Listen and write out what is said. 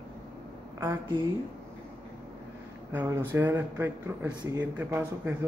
Aquí la velocidad del espectro, el siguiente paso que es